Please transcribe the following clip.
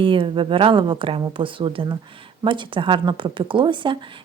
І вибирала в окрему посудину. Бачите, гарно пропеклося.